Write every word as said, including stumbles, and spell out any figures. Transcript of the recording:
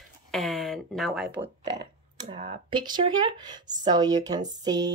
And now I put the uh, picture here so you can see.